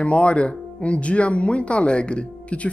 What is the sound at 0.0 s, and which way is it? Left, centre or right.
A woman's voice, left.